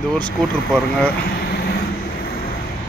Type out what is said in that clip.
இது ஒரு ஸ்கூட்ரு பாருங்கள்.